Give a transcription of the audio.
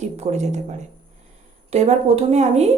Skip করে যেতে পারেন। তো এবার প্রথমে আমি